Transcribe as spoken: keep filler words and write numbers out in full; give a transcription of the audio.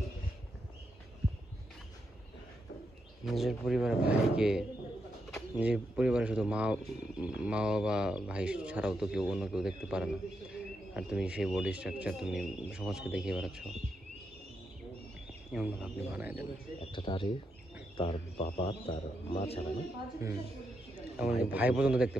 নিজের পরিবারের ভাইকে, নিজের পরিবারে শুধু মা মা বাবা ভাই ছাড়াও তো কেউ অন্য কেউ দেখতে পারে না, আর তুমি সেই বডি স্ট্রাকচার তুমি সমাজকে দেখিয়ে বেড়াচ্ছ, এমনভাবে আপনি বানায় দেন। একটা নারী তার বাবা তার মা ছাড়া না, হুম, এমনকি ভাই পর্যন্ত দেখতে।